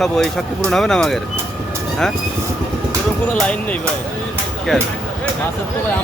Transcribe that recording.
খাবো, এই শখ কি পূরণ হবে না আমাদের? হ্যাঁ, ওরকম কোনো লাইন নেই ভাই। কেন? মাছের তো ভাই।